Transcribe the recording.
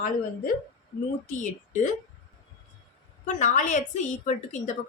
4 வந்து 108. இப்போ 4 X equal டுக்கு இந்த பக்கம்.